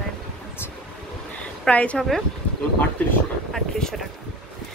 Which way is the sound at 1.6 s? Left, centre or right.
Left.